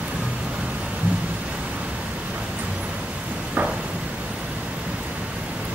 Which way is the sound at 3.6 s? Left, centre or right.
Right.